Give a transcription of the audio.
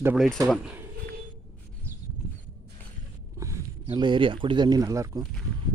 887. நல்ல ஏரியா, குடி தண்ணி நல்லாயிருக்கும்.